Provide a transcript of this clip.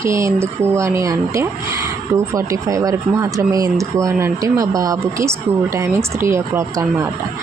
ఎందుకు అని అంటే, 2:45 వరకు మాత్రమే ఎందుకు అని అంటే, మా బాబుకి school timings 3 o'clock అనమాట.